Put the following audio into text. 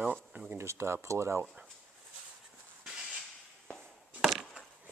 Out, and we can just pull it out.